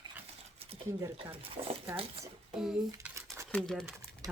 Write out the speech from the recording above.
Kinder Card Start i Kinder.